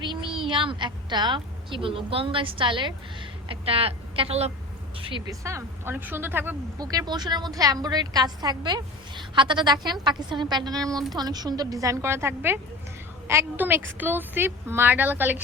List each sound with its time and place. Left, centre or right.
0.0 s a woman's voice: centre